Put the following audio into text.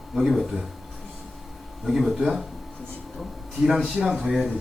여기 몇 도야? 여기 몇 도야? 90도. D랑 C랑 더해야 되지.